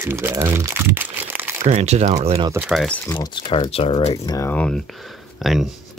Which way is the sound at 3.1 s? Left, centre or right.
Centre.